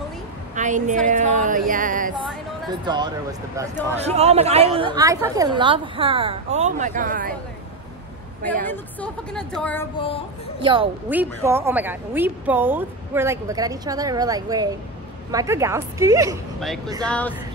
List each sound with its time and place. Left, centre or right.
0.6 s a woman's voice: right
2.8 s a woman's voice: centre
8.6 s speech: centre
9.9 s a sound: centre
10.6 s a woman's voice: centre
16.5 s speech: centre